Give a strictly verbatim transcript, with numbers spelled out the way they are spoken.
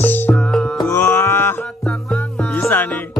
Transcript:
Wah, bisa nih.